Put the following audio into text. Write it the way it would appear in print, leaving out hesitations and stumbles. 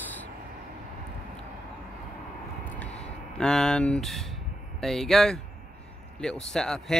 And there you go, little setup here.